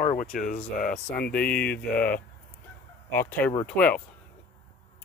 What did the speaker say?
Which is Sunday, the October 12th.